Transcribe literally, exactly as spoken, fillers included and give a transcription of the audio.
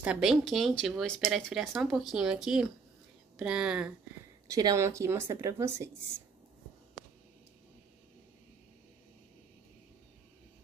Tá bem quente, vou esperar esfriar só um pouquinho aqui pra tirar um aqui e mostrar pra vocês.